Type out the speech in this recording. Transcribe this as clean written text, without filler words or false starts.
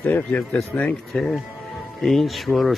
Տեղ եւ տեսնենք, թե ինչ որոշ։